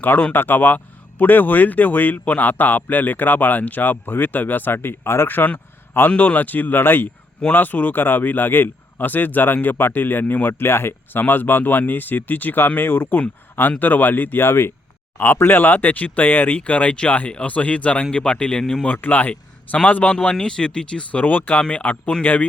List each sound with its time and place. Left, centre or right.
0.0 s speech: left
6.1 s speech: left
18.9 s a man's voice: left; by 21.2 s centre
21.2 s speech: left
21.6 s speech: left